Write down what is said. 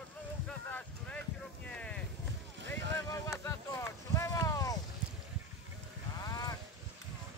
Dlouhou zatáčku, nejeď rovně. Dej levou a zatoč, levou! Tak.